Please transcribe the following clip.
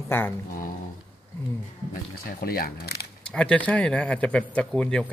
ตาล อ๋อ ไม่ใช่คนละอย่างครับ อาจจะใช่นะอาจจะแบบตระกูลเดียว